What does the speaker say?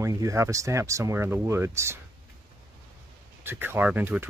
You have a stamp somewhere in the woods to carve into a